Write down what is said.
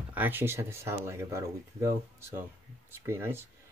I actually sent this out like about a week ago, so it's pretty nice.